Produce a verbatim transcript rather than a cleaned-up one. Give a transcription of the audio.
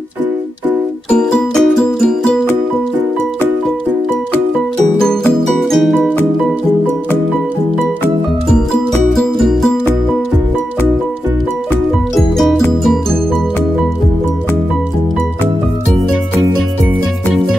(no speech)